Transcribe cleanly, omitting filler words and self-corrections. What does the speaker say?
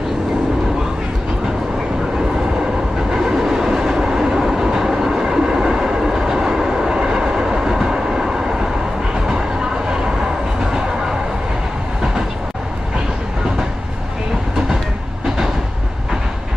この電車は次まで。